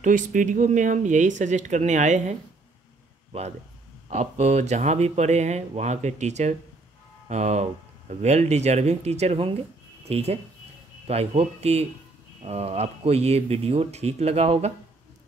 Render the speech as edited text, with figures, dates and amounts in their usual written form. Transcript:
तो इस वीडियो में हम यही सजेस्ट करने आए हैं। बाद आप जहाँ भी पढ़े हैं वहाँ के teacher well deserving teacher होंगे, ठीक है। तो I hope कि आपको ये वीडियो ठीक लगा होगा।